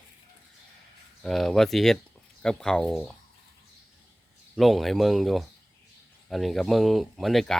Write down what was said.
ว่าสิเฮ็ดกับข้าว ลงให้เมืองอยู่ อันนี้ก็เมืองบรรยากาศ